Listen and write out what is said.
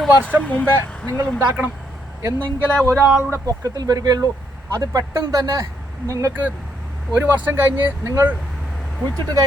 വർഷം മുമ്പേ നിങ്ങൾ ഉണ്ടാക്കണം, എന്നെങ്കിലേ ഒരാളുടെ പൊക്കത്തിൽ വരികയുള്ളൂ. അത് പെട്ടെന്ന് തന്നെ നിങ്ങൾക്ക് ഒരു വർഷം കഴിഞ്ഞ് നിങ്ങൾ കുഴിച്ചിട്ട്.